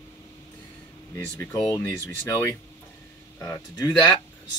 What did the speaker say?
It needs to be cold, needs to be snowy to do that.